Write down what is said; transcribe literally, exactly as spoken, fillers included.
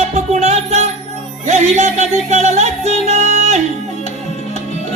कुणाचा हे हिला कधी कळलंच नाही.